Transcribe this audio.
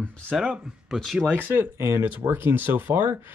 setup, but she likes it and it's working so far.